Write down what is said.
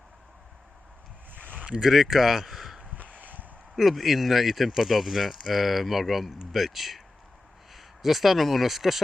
Gryka lub inne i tym podobne mogą być. Zostaną one skoszone.